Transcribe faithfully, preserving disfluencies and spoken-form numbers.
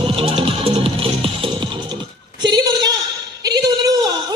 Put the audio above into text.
ശരിക്കും പറഞ്ഞാ എനിക്ക് തോന്നുന്നു.